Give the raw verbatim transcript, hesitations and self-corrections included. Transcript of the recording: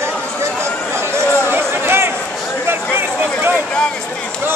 Push the pace. You gotta finish. Let's go.